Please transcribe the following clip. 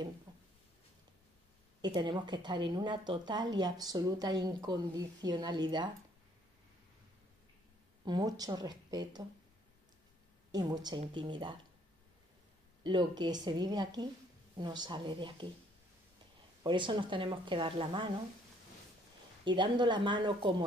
Y tenemos que estar en una total y absoluta incondicionalidad, mucho respeto y mucha intimidad. Lo que se vive aquí no sale de aquí. Por eso nos tenemos que dar la mano y dando la mano como